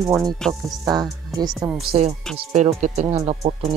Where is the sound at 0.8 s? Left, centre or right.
Centre.